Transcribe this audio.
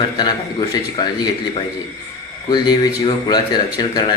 भरताना काही गोष्टीची काळजी घेतली पाहिजे. कुलदेवीची व कुळाचे रक्षण करणारी.